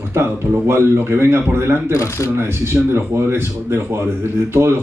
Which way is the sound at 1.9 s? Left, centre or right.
Left.